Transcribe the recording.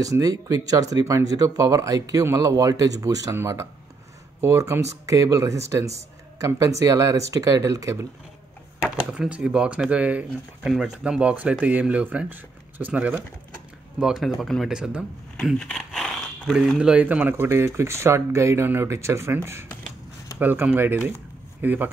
చేసింది. Quick charge 3.0, power IQ, మళ్ళీ voltage Boost అనమాట. Overcomes cable resistance, కంపెన్సీ అలా రెస్టికా Airtel cable. Okay friends, ఈ బాక్స్ని అయితే పక్కన పెట్టేద్దాం. బాక్స్లో అయితే ఏం లేవు ఫ్రెండ్స్, చూస్తున్నారు కదా. బాక్స్ని అయితే పక్కన పెట్టేసేద్దాం. ఇప్పుడు ఇందులో అయితే మనకు ఒకటి quick start guide అని ఒకటి ఇచ్చారు friends, welcome guide ఇది. పక్కన.